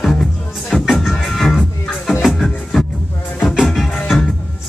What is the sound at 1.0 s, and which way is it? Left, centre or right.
Music, centre.